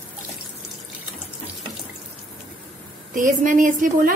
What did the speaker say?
तेज मैंने इसलिए बोला।